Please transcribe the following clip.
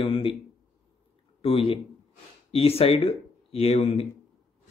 ఉంది, 2a, ఈ side ఏ ఉంది.